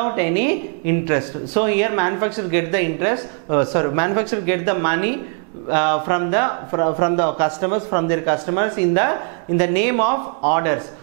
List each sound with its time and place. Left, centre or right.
0.0 s a woman's voice: centre